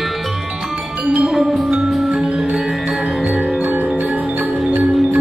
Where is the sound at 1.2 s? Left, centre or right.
Centre.